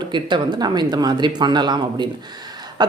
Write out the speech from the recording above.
கிட்ட வந்து நம்ம இந்த மாதிரி பண்ணலாம் அப்படின்னு.